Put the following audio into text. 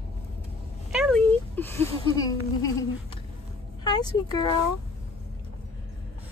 Ellie! Hi, sweet girl.